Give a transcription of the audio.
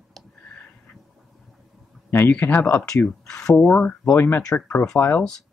Now you can have up to 4 volumetric profiles.